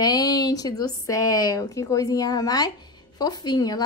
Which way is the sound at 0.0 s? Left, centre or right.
Centre.